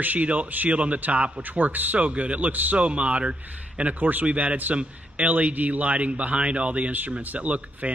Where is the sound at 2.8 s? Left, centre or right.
Right.